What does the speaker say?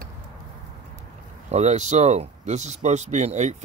Okay, so this is supposed to be an 8